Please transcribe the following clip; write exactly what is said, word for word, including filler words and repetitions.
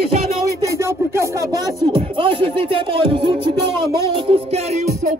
Já não entendeu porque é o cabaço? Anjos e demônios, um te dão a mão, outros querem o seu.